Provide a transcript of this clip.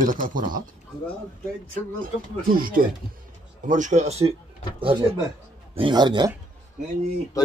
Je tak akorát? Akorát, teď jsem na to Cože? A Maruška je asi v herně. Není v herně? Není.